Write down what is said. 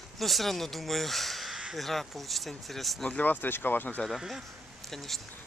Но все равно, думаю, игра получится интересная. Но для вас 3 очка важно взять, да? Да, конечно.